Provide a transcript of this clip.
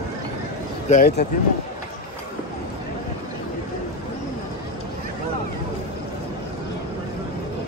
دعيتها تيمو.